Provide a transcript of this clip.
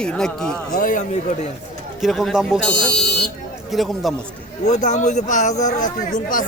নাকি? ভাই আমি কটে। কিরকম দাম বলতেছে? কিরকম দাম আজকে? ওই দাম ওই যে 5000, এতক্ষণ।